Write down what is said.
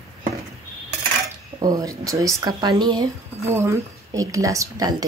और जो इसका पानी है वो हम एक गिलास में डाल देंगे।